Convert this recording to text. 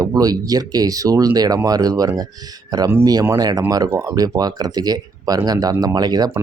எவ்வளோ இயற்கை சூழ்ந்த இடமா இருக்குது பாருங்கள். ரம்மியமான இடமா இருக்கும் அப்படியே பார்க்குறதுக்கே. பாருங்கள், அந்த அந்த மலைக்கு தான் இப்போ.